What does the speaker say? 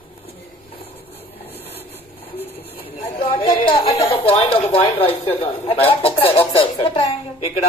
I got that. ఒక point rise చేద్దాం. ఒకసారి, ఒకసారి, ఒకసారి. Triangle. ఇక్కడ.